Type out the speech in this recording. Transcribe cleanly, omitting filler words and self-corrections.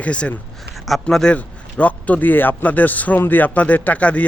রেখেছেন। আপনাদের রক্ত দিয়ে, আপনাদের শ্রম দিয়ে, আপনাদের টাকা দিয়ে।